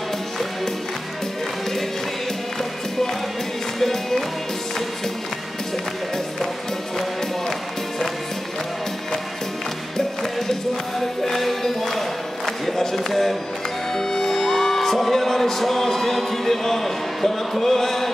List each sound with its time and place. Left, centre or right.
3.8 s music: centre
10.5 s music: centre
12.4 s a sound: centre
13.9 s music: centre